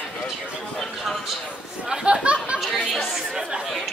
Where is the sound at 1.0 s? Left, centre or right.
Centre.